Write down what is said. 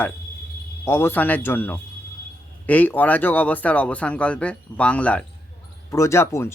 অবসানের জন্য, এই অরাজক অবস্থার অবসানকল্পে বাংলার প্রজাপুঞ্জ।